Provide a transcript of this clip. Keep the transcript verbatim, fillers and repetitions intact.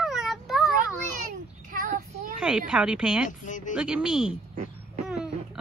Probably in California. Hey, Pouty Pants. Look at me. Mm.